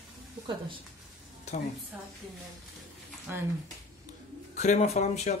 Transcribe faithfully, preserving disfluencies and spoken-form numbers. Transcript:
Bu kadar. Tamam. üç saat dinlenecek. Aynen. Krema falan bir şey.